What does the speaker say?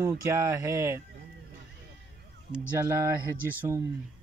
क्या है, जला है जिस्म।